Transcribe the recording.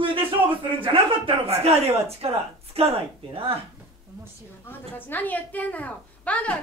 上で勝負するんじゃなかったのかよ。地下では力つかないってな。面白い。あんたたち何言ってんのよ。バンドは。